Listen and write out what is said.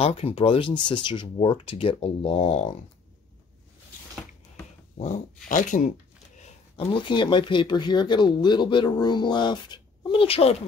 How can brothers and sisters work to get along? Well, I'm looking at my paper here. I've got a little bit of room left. I'm going to try to put